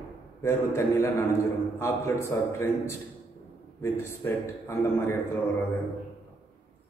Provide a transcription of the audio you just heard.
வேர்வை தண்ணியில் நனைஞ்சிரும். Athletes are drenched with sweat, அந்த மாதிரி இடத்துல வர்றது.